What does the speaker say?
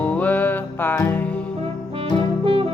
เวอร์ไป